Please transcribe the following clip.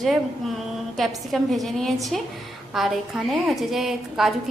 যে ক্যাপসিকাম ভেজে নিয়েছি, আর এখানে হচ্ছে যে কাজু।